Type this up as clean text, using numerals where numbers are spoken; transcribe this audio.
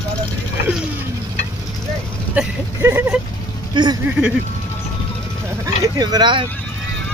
Imran.